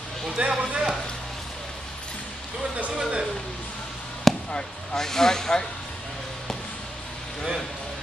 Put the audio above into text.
Voltea, voltea. Súbete, súbete. All right, all right, all right, all right. Good.